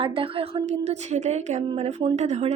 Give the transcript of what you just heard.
আর দেখো এখন কিন্তু ছেলে মানে ফোনটা ধরে।